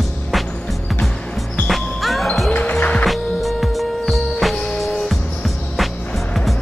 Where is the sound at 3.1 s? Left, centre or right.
Centre.